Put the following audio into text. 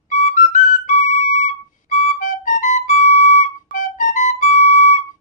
(no speech)